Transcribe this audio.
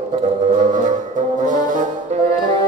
(no speech)